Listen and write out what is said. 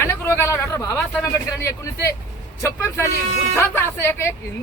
भयानक रोग आला. डॉक्टर बाबासाहेब आंबेडकरांनी 1956 साली बुद्धाचा असं एक एक.